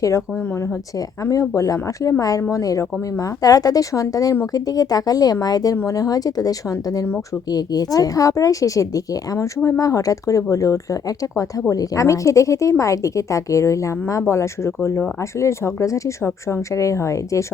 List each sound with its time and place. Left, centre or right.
0.0 s speech: left